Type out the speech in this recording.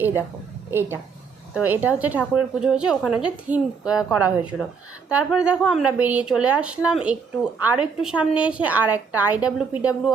এই দেখো এইটা, তো এটা হচ্ছে ঠাকুরের পুজো হয়েছে, ওখানে হচ্ছে থিম করা হয়েছিল। তারপরে দেখো আমরা বেরিয়ে চলে আসলাম একটু আর একটু সামনে এসে আর একটা IWPW।